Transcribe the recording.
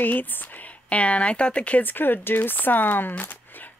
And I thought the kids could do some